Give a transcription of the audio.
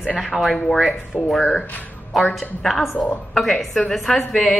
And how I wore it for Art Basel. Okay, so this has been